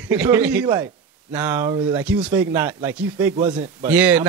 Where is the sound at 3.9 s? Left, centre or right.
Centre.